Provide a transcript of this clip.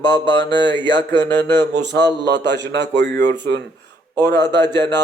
Babanı, yakınını musalla taşına koyuyorsun. Orada Cenab-ı